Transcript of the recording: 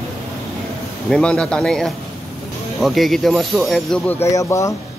Memang dah tak naik lah. Okey, kita masuk absorber Kayaba.